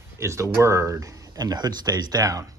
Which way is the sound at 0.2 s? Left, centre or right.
Centre.